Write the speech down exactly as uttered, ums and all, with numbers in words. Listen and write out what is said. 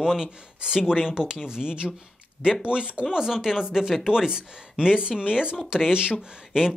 Segurei um pouquinho o vídeo. Depois, com as antenas e defletores, nesse mesmo trecho, entre